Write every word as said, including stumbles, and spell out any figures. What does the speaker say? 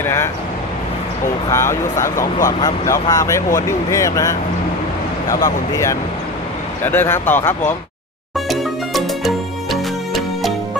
นะฮะ ปู่ขาวอายุสามสองขวบครับ เดี๋ยวพาไปโอนที่กรุงเทพนะฮะ แถวบางขุนเทียน เดี๋ยวเดินทางต่อครับผม